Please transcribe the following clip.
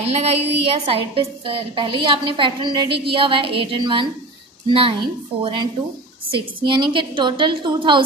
लगाई हुई है साइड पे, पहले ही आपने पैटर्न रेडी किया हुआ है। 8 and 1 9, 4 and 2 6, यानी कि टोटल 2000।